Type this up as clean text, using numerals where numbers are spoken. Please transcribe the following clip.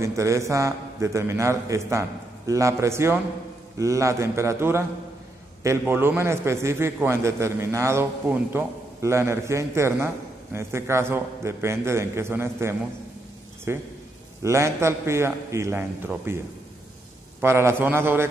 Interesa determinar están la presión, la temperatura, el volumen específico en determinado punto, la energía interna, en este caso depende de en qué zona estemos, ¿sí? La entalpía y la entropía. Para la zona sobre